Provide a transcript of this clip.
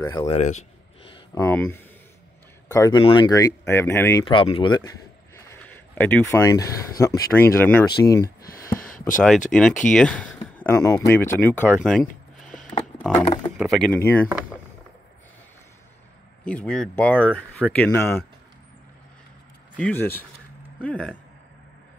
The hell that is. Car's been running great. I haven't had any problems with it. I do find something strange that I've never seen besides in a Kia. I don't know if maybe it's a new car thing. But if I get in here, these weird bar freaking fuses. Look at that.